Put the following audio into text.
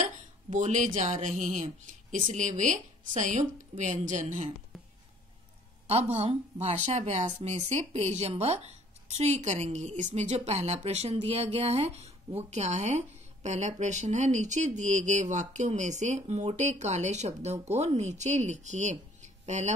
बोले जा रहे हैं, इसलिए वे संयुक्त व्यंजन हैं। अब हम भाषा अभ्यास में से पेज नंबर 3 करेंगे। इसमें जो पहला प्रश्न दिया गया है वो क्या है? पहला प्रश्न है, नीचे दिए गए वाक्यों में से मोटे काले शब्दों को नीचे लिखिए। पहला